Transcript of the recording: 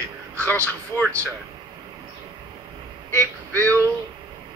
Gras gevoerd zijn. Ik wil.